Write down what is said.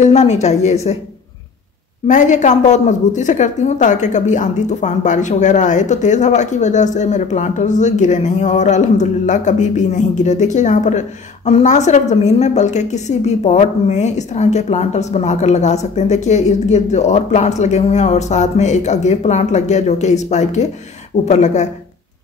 हिलना नहीं चाहिए इसे। मैं ये काम बहुत मजबूती से करती हूँ ताकि कभी आंधी तूफान बारिश वगैरह आए तो तेज़ हवा की वजह से मेरे प्लांटर्स गिरे नहीं, और अल्हम्दुलिल्लाह कभी भी नहीं गिरे। देखिए यहाँ पर हम ना सिर्फ ज़मीन में बल्कि किसी भी पॉट में इस तरह के प्लांटर्स बनाकर लगा सकते हैं। देखिए इर्द गिर्द और प्लांट्स लगे हुए हैं और साथ में एक अगेव प्लांट लग गया जो कि इस पाइप के ऊपर लगा है।